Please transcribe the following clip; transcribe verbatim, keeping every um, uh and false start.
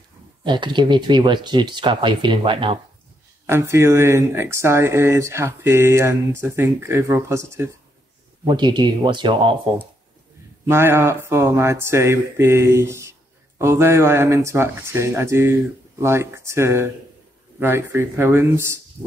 Uh, could you give me three words to describe how you're feeling right now? I'm feeling excited, happy, and I think overall positive. What do you do? What's your art form? My art form, I'd say, would be, although I am into acting, I do like to write through poems.